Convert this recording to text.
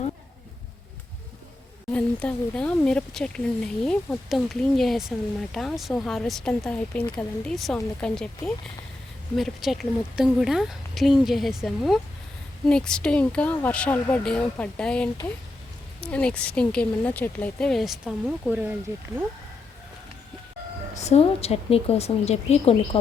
అంతా కూడా మిరప చెట్లు ఉన్నాయి, మొత్తం క్లీన్ చేసేసాం అనమాట. సో హార్వెస్ట్ అంతా అయిపోయింది కదండి, సో అందుకని చెప్పి మిరప చెట్లు మొత్తం కూడా క్లీన్ చేసేసాము. నెక్స్ట్ ఇంకా వర్షాలు పడ్డాయంటే నెక్స్ట్ ఇంకేమన్నా చెట్లు అయితే వేస్తాము, కూరగాయల చెట్లు. సో చట్నీ కోసం అని చెప్పి కొన్ని.